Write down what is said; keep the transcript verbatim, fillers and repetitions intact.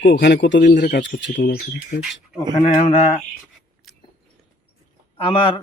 ওখানে কতদিন ধরে কাজ করছো তোমরা ওখানে কাজ? ওখানে আমরা আমার।